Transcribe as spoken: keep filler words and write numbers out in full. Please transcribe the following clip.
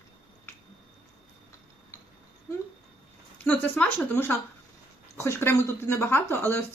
Ну, це смачно, тому що, хоч крему тут і небагато, але ось.